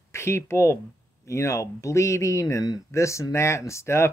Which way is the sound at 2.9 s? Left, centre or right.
Left.